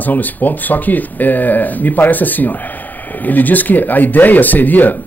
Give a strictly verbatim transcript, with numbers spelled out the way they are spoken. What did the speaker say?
Nesse ponto, só que é, me parece assim, ó, ele diz que a ideia seria